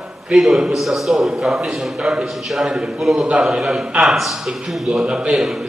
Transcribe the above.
Credo che questa storia, il calabrese non il calabrese, sinceramente per quello che ho dato nella vita, anzi, e chiudo davvero perché